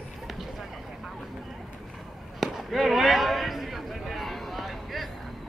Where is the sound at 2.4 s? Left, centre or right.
Centre.